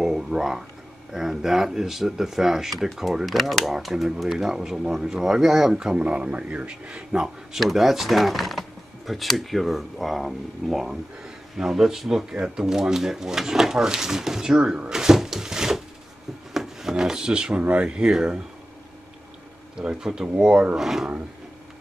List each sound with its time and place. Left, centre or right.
0.0 s a sound: centre
1.1 s speech: centre
5.9 s speech: right
7.5 s speech: centre
14.9 s drawer open or close: centre
16.5 s speech: centre
19.8 s speech: centre